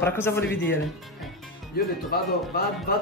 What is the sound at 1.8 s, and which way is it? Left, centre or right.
Speech, left.